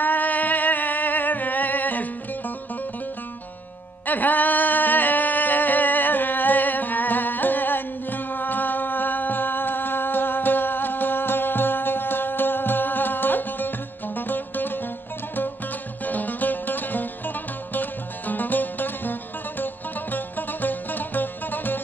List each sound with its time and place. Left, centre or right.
0.0 s music: left
4.0 s a sound: left
16.1 s music: left